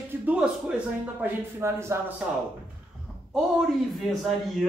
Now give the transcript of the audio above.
Aqui duas coisas ainda para a gente finalizar nossa aula. Ourivesaria.